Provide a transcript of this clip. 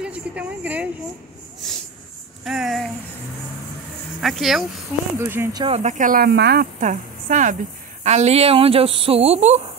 Gente, aqui tem uma igreja. É. Aqui é o fundo, gente, ó, daquela mata, sabe? Ali é onde eu subo.